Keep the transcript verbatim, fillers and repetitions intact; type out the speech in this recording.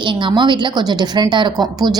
எங்கள் அம்மா வீட்டில் கொஞ்சம் டிஃப்ரெண்ட்டாக இருக்கும் பூஜை.